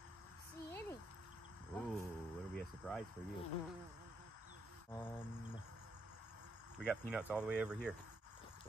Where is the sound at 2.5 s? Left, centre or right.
Centre.